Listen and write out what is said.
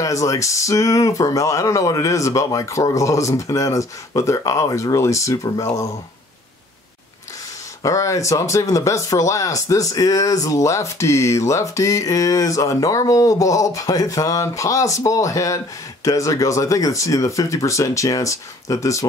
Guy's like super mellow. I don't know what it is about my Coralglows and bananas, but they're always really super mellow. All right, so I'm saving the best for last. This is Lefty. Lefty is a normal ball python, possible het desert ghost. I think it's the 50% chance that this